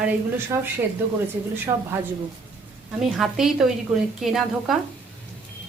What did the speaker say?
আর এগুলো সব সেদ্ধ করেছি, এগুলো সব ভাজবো। আমি হাতেই তৈরি করি, কেনা ধোকা।